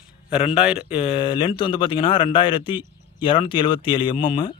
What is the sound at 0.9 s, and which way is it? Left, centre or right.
Speech, left.